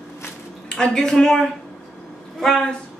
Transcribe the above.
I get some more fries.